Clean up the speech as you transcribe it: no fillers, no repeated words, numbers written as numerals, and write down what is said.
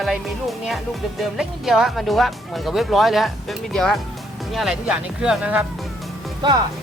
อะไรมีลูกเนี้ยลูกเดิมๆเล็กนิดเดียวฮะมาดูฮะเหมือนกับเว็บร้อยเลยฮะเว็บนิดเดียวฮะนี่อะไรทุกอย่างในเครื่องนะครับ ก็